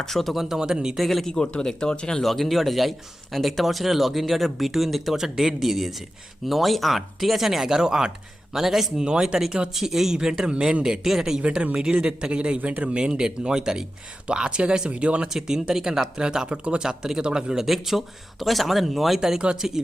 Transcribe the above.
800 token তোমাদের নিতে গেলে কী করতে হবে, দেখতে পাচ্ছ এখানে লগ ইন রিওয়ার্ডে যাই, অ্যান্ড দেখতে পাচ্ছ এখানে লগ ইন রিওয়ার্ডের বিটুইন দেখতে পাচ্ছ ডেট দিয়ে দিয়েছে 9/8, ঠিক আছে, মানে 11/8, মানে গাইস 9 তারিখে হচ্ছে এই ইভেন্টের মেন ডেট, ঠিক আছে, এটা ইভেন্টের মিডিল ডেট থাকে, যেটা ইভেন্টের মেন ডেট 9 তারিখ। তো আজকে গাইস ভিডিও বানাচ্ছি 3 তারিখ, আর রাত্রে হয়তো আপলোড করবো 4 তারিখে, তোমরা ভিডিওটা দেখছো। তো গাইস আমাদের 9 তারিখে হচ্ছে।